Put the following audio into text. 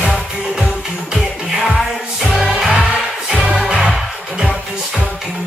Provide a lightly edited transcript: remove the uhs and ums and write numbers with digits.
Drop it low, you get me high, so high, so high. When up in smoke, you.